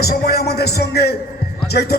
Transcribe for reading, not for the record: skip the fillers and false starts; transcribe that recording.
সময় আমাদের সঙ্গে চৈতন্য।